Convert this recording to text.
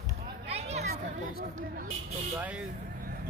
तो गाइस।